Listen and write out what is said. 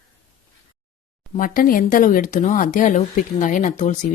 Mutton எந்த அளவு எடுத்தனோ அதே அளவு பீக்கங்காயை நான் தோல் சீவி.